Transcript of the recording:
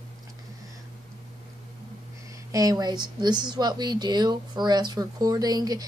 Anyways, this is what we do for us recording.